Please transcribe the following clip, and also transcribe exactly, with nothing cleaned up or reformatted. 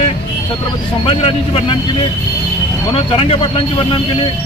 छत्रपती संभाजीराजेंची बदनामी केली, मनोज जरांगे पाटलांची बदनामी केली.